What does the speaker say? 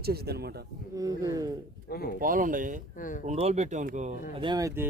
చేసిద్ది అనమాట. పాలు ఉన్నాయి, 2 రోజులు పెట్టామనుకో అదేమైంది.